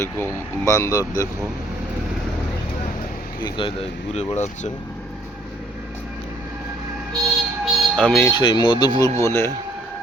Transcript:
বান্দর দেখুন কি কায়দায় ঘুরে বেড়াচ্ছে। আমি সেই মধুপুর বনে।